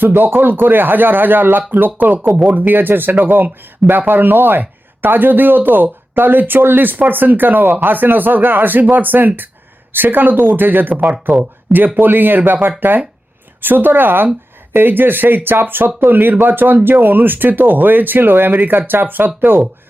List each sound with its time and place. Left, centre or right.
0.0 s speech: right